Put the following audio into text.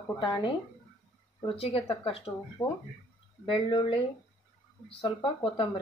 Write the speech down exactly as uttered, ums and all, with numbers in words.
ಪುಟಾಣಿ, ರುಚಿಗೆ ತಕ್ಕಷ್ಟು ಉಪ್ಪು, ಬೆಳ್ಳುಳ್ಳಿ, ಸ್ವಲ್ಪ ಕೊತ್ತಂಬರಿ.